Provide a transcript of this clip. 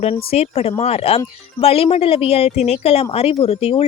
செயற்படுமாறு வளிமண்டலவியல் திணைக்களம் அறிவுறுத்தியுள்ளது.